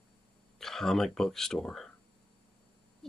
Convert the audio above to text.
Comic book store.